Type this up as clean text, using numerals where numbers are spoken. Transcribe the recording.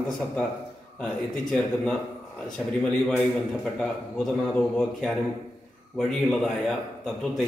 അന്തസത്ത എത്തിച്ചേർക്കുന്ന ശബരിമലയുമായി ബന്ധപ്പെട്ട ഭൂതനാഥോപാഖ്യാനം വഴിയുള്ളതായ തത്വത്തെ.